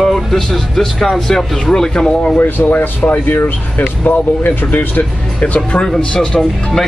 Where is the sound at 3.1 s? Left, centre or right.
Left.